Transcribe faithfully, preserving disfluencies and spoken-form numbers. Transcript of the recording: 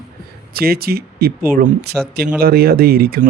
ചേച്ചി ഇപ്പോഴും സത്യങ്ങളറിയാതെ ഇരിക്കുന്നു.